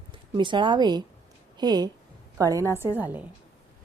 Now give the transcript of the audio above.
मिसळावे हे कळेनासे झाले.